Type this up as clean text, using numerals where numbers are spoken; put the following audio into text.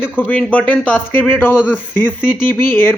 খুবই ইম্পর্টেন্ট। তো আজকের ভিডিওটা হলো যে সিসিটিভি এর।